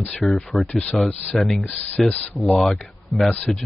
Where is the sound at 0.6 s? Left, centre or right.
Left.